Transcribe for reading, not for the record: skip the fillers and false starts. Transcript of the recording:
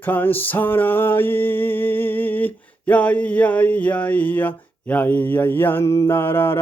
사나이 야이야이야이야 야이야야 나라라.